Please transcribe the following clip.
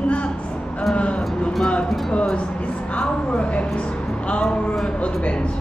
Not normal because it's our episode, our adventure.